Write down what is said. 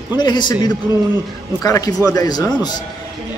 Quando ele é recebido por um cara que voa há 10 anos,